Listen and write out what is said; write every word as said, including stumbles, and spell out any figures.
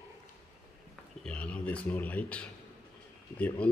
Yeah, now there's no light. The only